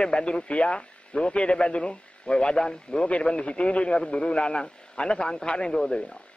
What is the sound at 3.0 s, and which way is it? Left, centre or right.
Speech, left.